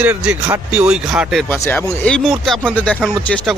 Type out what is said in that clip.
যে ঘাটটি, ওই ঘাটের পাশে। এবং এই মুহূর্তে আপনাদের দেখানোর চেষ্টা।